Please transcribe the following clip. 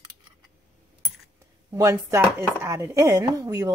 Once that is added in, we will